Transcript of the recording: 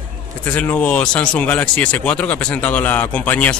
Este es el nuevo Samsung Galaxy S4 que ha presentado la compañía.